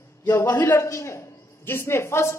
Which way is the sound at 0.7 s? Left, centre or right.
Left.